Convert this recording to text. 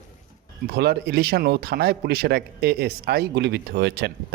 ভোলার ইলিশা নৌ থানায় পুলিশের এক এএসআই গুলিবিদ্ধ হয়েছেন।